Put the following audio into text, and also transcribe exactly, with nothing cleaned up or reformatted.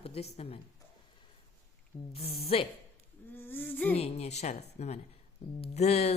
Подивись на мене. Дз. Ні, ні, ще раз на мене. Д.